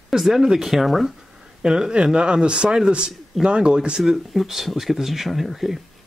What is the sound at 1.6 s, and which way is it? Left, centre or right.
Speech, centre.